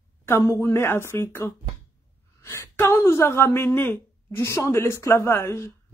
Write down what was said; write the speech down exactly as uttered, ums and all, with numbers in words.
Camerounais, Africains. Quand on nous a ramenés du champ de l'esclavage,